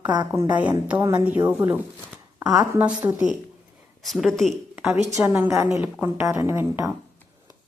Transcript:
కాకుండా ఎంతోమంది యోగులు ఆత్మస్థుతి స్మృతి అవిచ్ఛిన్నంగా నిలుపుకుంటారని వింటాం.